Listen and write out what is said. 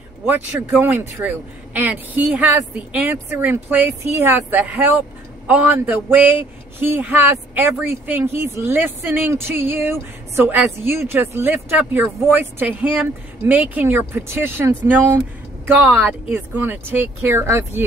What you're going through. And he has the answer in place. He has the help on the way. He has everything. He's listening to you. So as you just lift up your voice to him, making your petitions known, God is going to take care of you.